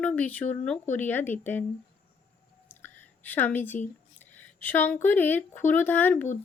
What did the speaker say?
বিচূর্ণ করিয়া দিতেন। স্বামীজি: শঙ্করের ক্ষুরধার বুদ্ধি।